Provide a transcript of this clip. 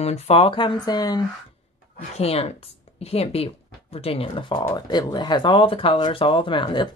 When fall comes in, you can't beat Virginia in the fall. It has all the colors, all the mountains.